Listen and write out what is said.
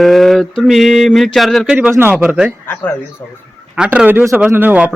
तुम्ही milk charger कधीपासून वापरताय? 18 दिवसापासून. 18व्या दिवसापासून तुम्ही वापर.